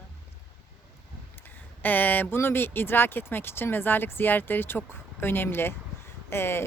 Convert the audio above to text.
Bunu bir idrak etmek için mezarlık ziyaretleri çok önemli.